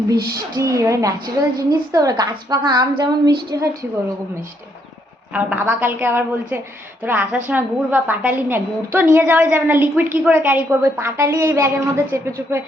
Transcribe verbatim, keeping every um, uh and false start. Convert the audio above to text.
মিষ্টি, মানে ন্যাচারাল জিনিস তো, গাছ পাকা আম যেমন মিষ্টি হয় ঠিক ওরকম মিষ্টি। আমার বাবা কালকে আবার বলছে তোরা আসার সময় গুড় বা পাটালি নিয়ে, গুড় তো নিয়ে যাওয়াই যাবে না, লিকুইড কী করে ক্যারি করবো, ওই পাটালি এই ব্যাগের মধ্যে চেপে চুপে।